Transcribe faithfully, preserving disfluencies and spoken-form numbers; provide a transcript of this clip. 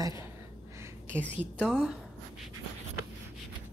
Quesito.